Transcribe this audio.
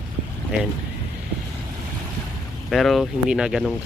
Ayan. Pero hindi na ganun.